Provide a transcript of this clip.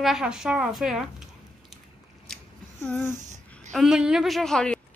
Guys अच्छा काफी है। मुन्ने भी से खा लिया।